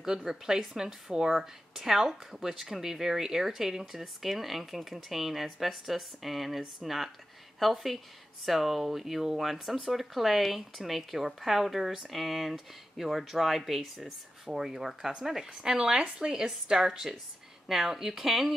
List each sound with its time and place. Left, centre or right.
0.0 s a woman's voice: centre